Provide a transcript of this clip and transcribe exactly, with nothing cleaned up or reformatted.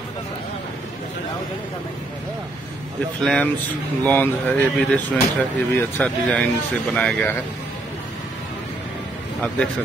ये flames lounge है, ये भी रेस्टोरेंट है, ये भी अच्छा डिजाइन से बनाया गया है, आप देख सकते।